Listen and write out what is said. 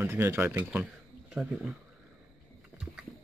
I'm just gonna try a pink one. Try pink one.